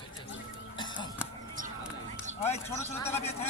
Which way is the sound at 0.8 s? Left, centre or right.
Centre.